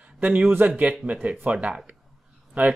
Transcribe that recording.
Then use a get method for that. Right?